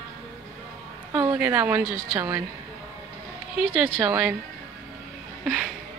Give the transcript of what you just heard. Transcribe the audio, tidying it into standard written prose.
Oh, look at that one just chilling. He's just chilling.